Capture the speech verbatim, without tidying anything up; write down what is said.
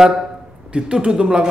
Dituduh untuk melakukan.